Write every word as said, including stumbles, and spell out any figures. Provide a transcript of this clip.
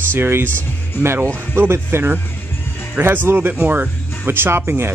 Series metal, a little bit thinner. It has a little bit more of a chopping edge.